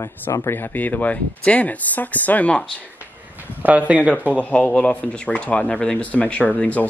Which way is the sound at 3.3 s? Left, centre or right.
Centre.